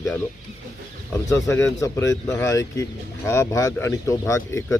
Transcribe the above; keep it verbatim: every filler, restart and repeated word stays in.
आलो. आमचा सगळ्यांचा प्रयत्न हा आहे की हा भाग आणि तो भाग एकत्र.